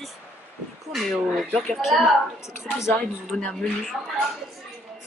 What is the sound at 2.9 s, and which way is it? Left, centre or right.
Speech, centre.